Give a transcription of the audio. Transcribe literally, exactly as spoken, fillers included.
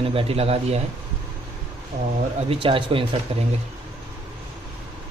मैंने बैटरी लगा दिया है और अभी चार्ज को इंसर्ट करेंगे।